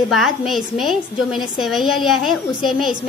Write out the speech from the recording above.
बाद मैं इसमें जो मैंने सेवैया लिया है उसे मैं इसमें।